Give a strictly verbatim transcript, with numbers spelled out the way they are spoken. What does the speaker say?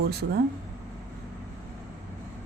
కోర్సుగా.